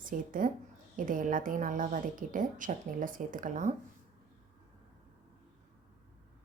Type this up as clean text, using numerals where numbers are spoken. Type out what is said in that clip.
சேர்த்து இதை எல்லாத்தையும் நல்லா வதக்கிட்டு சட்னியில் சேர்த்துக்கலாம்.